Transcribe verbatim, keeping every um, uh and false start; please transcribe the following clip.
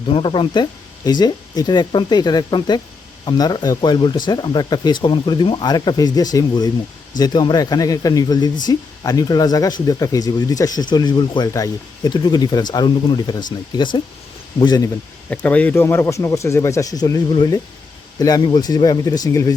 দুটোটা প্রান্তে, এই যে এটার এক প্রান্তে, এটার এক প্রান্তে আপনার কয়েল ভোল্টেজের আমরা একটা ফেজ কমন করে দিব, আর একটা ফেজ দিয়ে সেম ঘুরে দিব। যেহেতু আমরা এখানে একটা নিউট্রাল দিয়ে দিচ্ছি, আর নিউট্রালের জায়গায় শুধু একটা ফেজ দিব, যদি চারশো চল্লিশ ভোল্ট কয়েলটা আইয়ে, এতটুকু ডিফারেন্স, আর অন্য কোনো ডিফারেন্স নাই, ঠিক আছে, বুঝে নেবেন। একটা ভাই এটাও আমার প্রশ্ন করছে যে ভাই চারশো চল্লিশ ভোল্ট হইলে, তাহলে আমি বলছি যে ভাই আমি তো এটা সিঙ্গেল ফেজ।